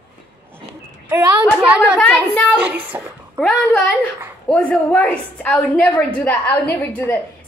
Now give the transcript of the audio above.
Okay, Round one was we're back now. Round one was the worst. I would never do that. I would never do that.